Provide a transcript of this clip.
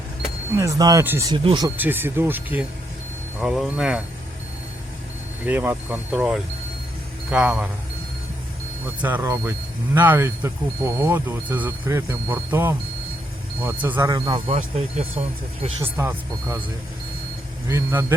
Не знаю, чи сідушок, чи сідушки. Головне — клімат-контроль, камера. Оце робить навіть в таку погоду, оце з відкритим бортом. Оце зараз у нас, бачите, яке сонце, щось 16 показує. Він на